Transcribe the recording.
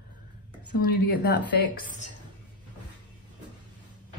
So we'll need to get that fixed.